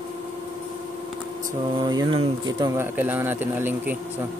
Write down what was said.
So yun ang ito kailangan natin alingki. So.